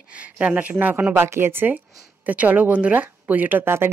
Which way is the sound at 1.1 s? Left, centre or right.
Right.